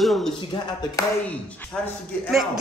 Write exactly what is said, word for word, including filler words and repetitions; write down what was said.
Literally, she got out the cage. How did she get out?